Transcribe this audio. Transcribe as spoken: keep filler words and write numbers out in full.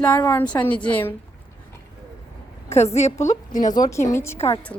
Varmış anneciğim. Kazı yapılıp dinozor kemiği çıkartılmış.